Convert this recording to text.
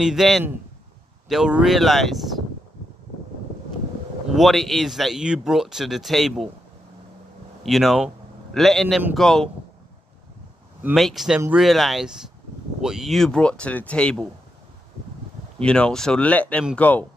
Then they'll realize what it is that you brought to the table. You know, letting them go makes them realize what you brought to the table. You know, so let them go.